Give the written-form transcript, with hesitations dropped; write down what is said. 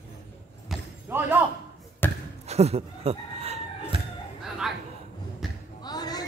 Vô vô.